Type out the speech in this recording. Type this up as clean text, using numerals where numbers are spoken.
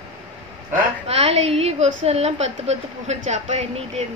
வாழை ஈ கொசு எல்லாம் 10 10 போச்சு. அப்பா எண்ணிக்கிட்டே.